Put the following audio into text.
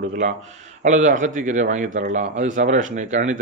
கொடுக்கலாம், அல்லது அகத்திக்கீரை வாங்கி தரலாம். அது சவரேஷனை கழனி.